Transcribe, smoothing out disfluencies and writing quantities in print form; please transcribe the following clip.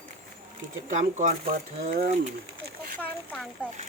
กิจกรรมก่อนเปิดเทอม กิจกรรมก่อนเปิด